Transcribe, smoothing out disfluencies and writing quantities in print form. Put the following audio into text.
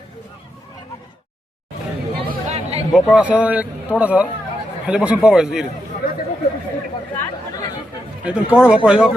भोपळा असा एक थोडासा ह्याच्यापासून पवायचं विहिरीत. एकदम कवळा भोपळा ह्यो.